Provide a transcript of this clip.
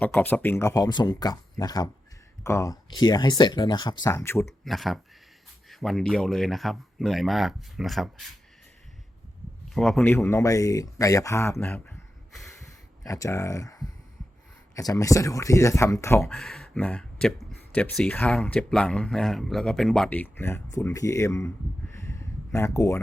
ประกอบสปริงก็พร้อมส่งกลับนะครับ ก็เคลียร์ให้เสร็จแล้วนะครับ 3 ชุดนะครับ วันเดียวเลยนะครับ เหนื่อยมากนะครับ เพราะว่าพรุ่งนี้ผมต้องไปกายภาพนะครับ อาจจะไม่สะดวกที่จะทำต่อนะเจ็บเจ็บสีข้าง เจ็บหลังนะครับแล้วก็เป็นหวัดอีกนะฝุ่น PM น่ากลัว